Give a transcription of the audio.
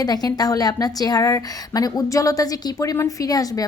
দেখেন, তাহলে আপনার চেহারার মানে উজ্জ্বলতা যে কী পরিমাণ ফিরে আসবে।